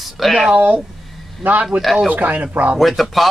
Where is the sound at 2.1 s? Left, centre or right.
Right.